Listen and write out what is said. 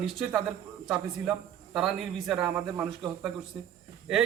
নিশ্চয়ই তাদের চাপে ছিলাম, তারা নির্বিচারে আমাদের মানুষকে হত্যা করছে। এই।